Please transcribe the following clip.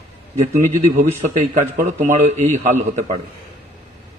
যে তুমি যদি ভবিষ্যতে এই কাজ করো, তোমারও এই হাল হতে পারে।